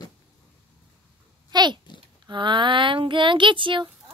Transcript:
Hey, I'm gonna get you.